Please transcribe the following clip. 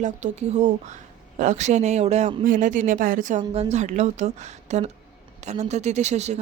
लागतो की हो, अक्षयने एवढ्या मेहनतीने बाहेरचं अंगण झाडलं होतं. त्यानंतर तिथे शशिकांत.